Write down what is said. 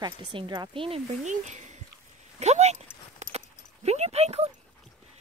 Practicing dropping and bringing. Come on! Bring your pine cone.